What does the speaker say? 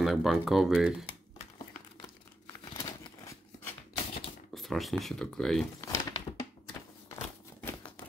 Bankowych. Strasznie się to klei.